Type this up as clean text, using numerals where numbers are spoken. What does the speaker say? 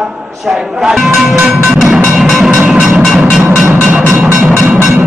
Shankara.